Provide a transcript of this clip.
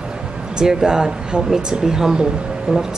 Dear God, help me to be humble enough.